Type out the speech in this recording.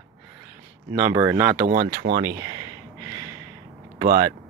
number, not the 120. But